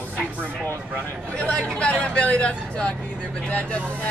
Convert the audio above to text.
Superimpose Brian. We like it better when Billy doesn't talk either, but that doesn't